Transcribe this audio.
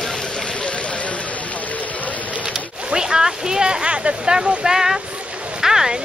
We are here at the thermal bath and